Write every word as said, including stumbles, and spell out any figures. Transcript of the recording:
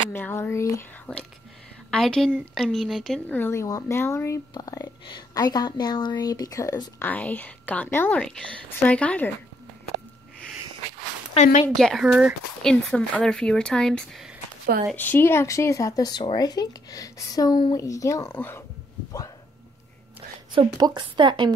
Mallory, like, I didn't, I mean, I didn't really want Mallory, but I got Mallory because I got Mallory. So I got her. I might get her in some other fewer times, but she actually is at the store, I think. So, yeah. So, books that I'm